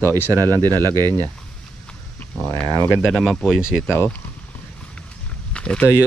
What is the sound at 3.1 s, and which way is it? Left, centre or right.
Speech, centre.